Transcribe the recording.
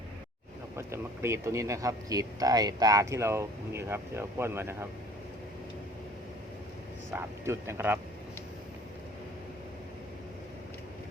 เราก็จะมากรีดตัวนี้นะครับกรีดใต้ตาที่เรานี่ครับที่เราก้นไว้นะครับ3 จุดนะครับ